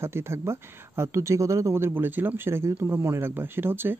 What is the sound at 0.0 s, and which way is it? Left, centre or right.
Speech, right.